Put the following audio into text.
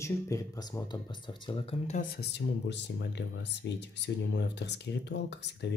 Перед просмотром поставьте лайк, комментарий, со стимулом больше снимать для вас видео. Сегодня мой авторский ритуал, как всегда.